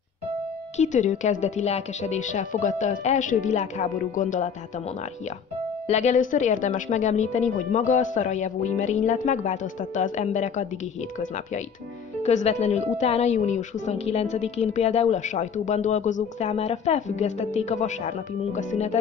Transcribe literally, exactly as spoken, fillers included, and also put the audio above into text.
Kitörő kezdeti lelkesedéssel fogadta az első világháború gondolatát a monarchia. Legelőször érdemes megemlíteni, hogy maga a szarajevói merénylet megváltoztatta az emberek addigi hétköznapjait. Közvetlenül utána, június huszonkilencedikén például a sajtóban dolgozók számára felfüggesztették a vasárnapi munkaszünetet.